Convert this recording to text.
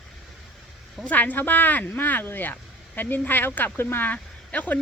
สงสารชาวบ้านมากเลยอ่ะแผ่นดินไทยเอากลับขึ้นมา แล้วคน